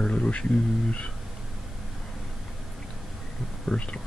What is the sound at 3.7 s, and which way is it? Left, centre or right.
Speech, left.